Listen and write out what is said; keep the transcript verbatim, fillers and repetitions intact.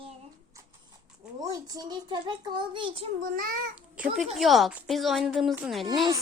Oo, içinde köpek olduğu için buna Köpük yok. Biz oynadığımızdan öyle. Neyse.